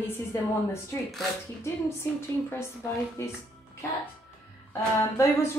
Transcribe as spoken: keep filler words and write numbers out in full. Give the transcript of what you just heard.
He sees them on the street, but he didn't seem too impressed by this cat. Um, but it was.